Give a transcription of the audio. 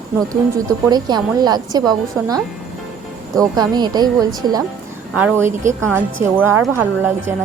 নতুন জুতো পরে কেমন লাগছে বাবু সোনা? তো ওকে আমি এটাই বলছিলাম। আর ওইদিকে কাঁদছে, ওরা আর ভালো লাগছে না।